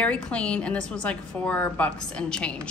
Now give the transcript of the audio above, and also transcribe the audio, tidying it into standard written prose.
Very clean, and this was like $4 and change.